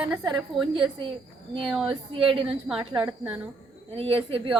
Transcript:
అయినా సరే ఫోన్ చేసి నేను సిఐడి నుంచి మాట్లాడుతున్నాను, నేను ఏసీబీ.